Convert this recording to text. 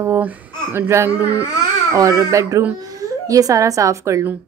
वो drawing room और bedroom ये सारा साफ़ कर लूँ।